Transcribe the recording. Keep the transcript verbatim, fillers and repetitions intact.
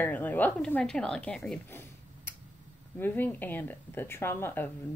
Apparently. Welcome to my channel. I can't read. Moving and the trauma of